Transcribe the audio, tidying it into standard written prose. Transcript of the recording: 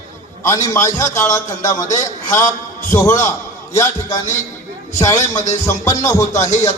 आणि माझ्या काळाखंडामध्ये हा सोहळा या ठिकाणी शाळेमध्ये संपन्न होत आहे.